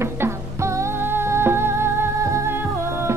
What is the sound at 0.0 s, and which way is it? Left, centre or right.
Music, right.